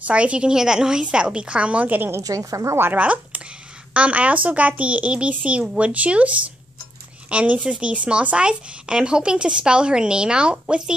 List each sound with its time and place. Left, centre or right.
0.0 s a woman's voice: right
2.3 s speech: right
3.0 s speech: right